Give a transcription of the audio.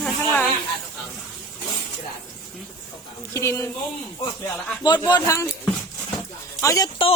ข้างหลัง ขี้ดิน บด บดทาง เอาจะโต